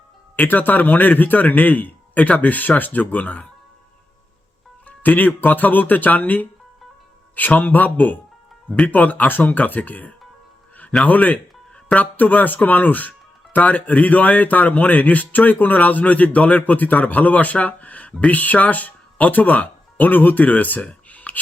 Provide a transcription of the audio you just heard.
এটা তার মনের ভিতর নেই, এটা বিশ্বাসযোগ্য না। তিনি কথা বলতে চাননি সম্ভাব্য বিপদ আশঙ্কা থেকে। না হলে প্রাপ্তবয়স্ক মানুষ, তার হৃদয়ে, তার মনে নিশ্চয়ই কোনো রাজনৈতিক দলের প্রতি তার ভালোবাসা, বিশ্বাস অথবা অনুভূতি রয়েছে।